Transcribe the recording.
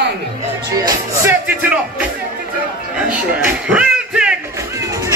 Set it up. Real thing.